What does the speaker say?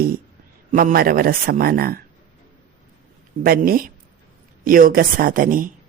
ಮಮ್ಮರವರ ಸಮಾನ. ಬನ್ನಿ, ಯೋಗ ಸಾಧನೆ.